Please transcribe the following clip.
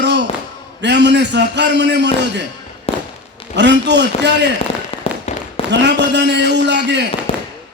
પ્રેમ અને સહકાર મને મળ્યો છે. પરંતુ અત્યારે ઘણા બધાને એવું લાગે.